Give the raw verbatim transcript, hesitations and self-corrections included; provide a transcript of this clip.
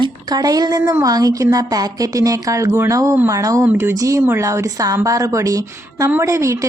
കടയിൽ നിന്നും വാങ്ങിക്കുന്ന പാക്കറ്റിനേക്കാൾ ഗുണവും മണവും രുചിയുമുള്ള ഒരു സാമ്പാർ പൊടി നമ്മുടെ വീട്ടിൽ.